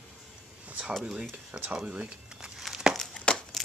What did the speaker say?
That's Hobby League. That's Hobby League.